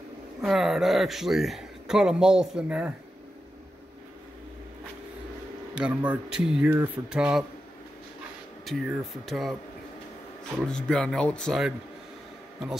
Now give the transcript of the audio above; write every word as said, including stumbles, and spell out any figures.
All right, I actually cut a mouth in there. Got to mark T here for top, T here for top. So it'll just be on the outside, and I'll